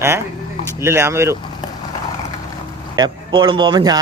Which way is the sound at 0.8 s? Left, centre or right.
Centre.